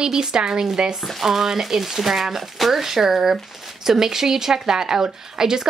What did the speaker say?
Be styling this on Instagram for sure. So make sure you check that out. I just got